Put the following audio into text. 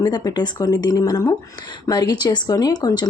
మీద పెట్టేసుకొని దీన్ని మనము మరిగిచ్చేసుకొని కొంచెం.